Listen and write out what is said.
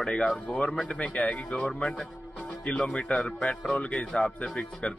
पड़ेगा। और गवर्नमेंट में क्या है कि government kilometre petrol के हिसाब से फिक्स करती।